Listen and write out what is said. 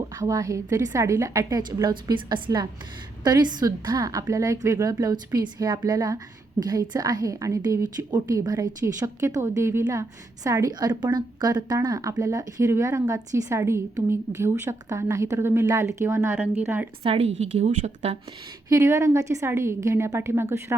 हवा आहे. जरी साडीला attach blouse piece असला तरीसुद्धा आपल्याला एक वेगळं ब्लाऊज पीस हे आपल्याला घ्यायचं आहे आणि देवीची ओटी भरायची. शक्यतो देवीला साडी अर्पण करताना आपल्याला हिरव्या रंगाची साडी तुम्ही घेऊ शकता, नाहीतर तुम्ही लाल किंवा नारंगी साडी ही घेऊ शकता. हिरव्या रंगाची साडी घेण्यापाठीमागं.